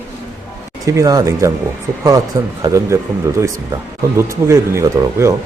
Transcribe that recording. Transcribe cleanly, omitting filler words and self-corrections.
TV나 냉장고, 소파 같은 가전제품들도 있습니다. 전 노트북에 눈이 가더라고요.